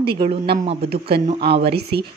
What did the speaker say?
ನಮ್ಮ ಬದುಕನ್ನು ಆವರಿಸಿ.